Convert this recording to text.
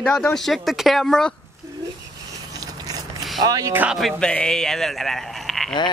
No, don't shake the camera. Oh, you copied me.